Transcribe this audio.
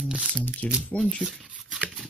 Сам телефончик.